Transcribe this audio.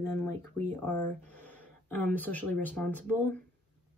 Than like we are socially responsible.